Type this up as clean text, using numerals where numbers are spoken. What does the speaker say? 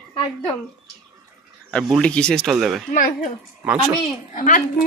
একদম। আর বুলটি কিসের স্টল দেবে? মাংস। মাংস। আমি।